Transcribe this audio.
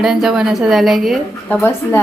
पण असं झालं की आता बसला.